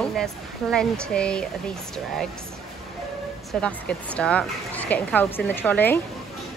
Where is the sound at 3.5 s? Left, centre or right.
Centre.